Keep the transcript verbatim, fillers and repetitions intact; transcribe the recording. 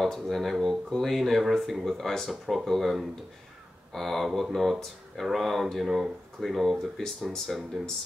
Then I will clean everything with isopropyl and uh, whatnot around, you know, clean all of the pistons and